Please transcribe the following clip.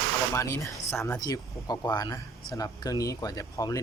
เอาประมาณนี้นะ3 นาทีกว่าๆนะสำหรับเครื่องนี้กว่าจะพร้อมเล่น